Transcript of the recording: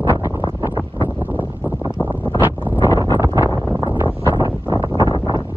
(no speech)